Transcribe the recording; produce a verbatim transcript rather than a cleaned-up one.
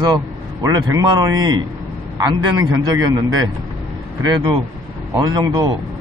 그래서 원래 백만 원이 안 되는 견적이었는데 그래도 어느 정도.